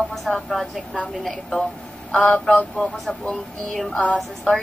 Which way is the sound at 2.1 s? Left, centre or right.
Left.